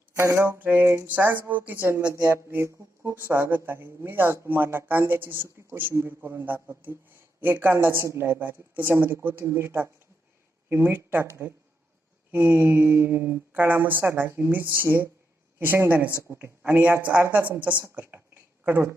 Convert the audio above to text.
Hello friends, Sasbahu किचनमध्ये आपले खूप खूप स्वागत आहे. मी आज तुम्हाला कांद्याची सुकी कोशिंबीर करून दाखवते. एक कांदा चिरला आहे बारीक, त्याच्यामध्ये कोथिंबीर टाकली, ही मीठ टाकले, ही काळा मसाला, ही मिरची आहे, ही शेंगदाण्याचं कूट आहे आणि यात अर्धा चमचा साखर टाकली कडवट.